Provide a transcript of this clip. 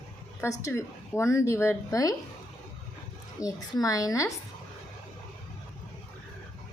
First one divide by x minus.